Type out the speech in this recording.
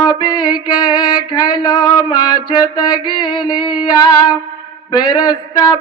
নবীকে খাইল মাছেতে গিলিয়া, ফেরেশতা।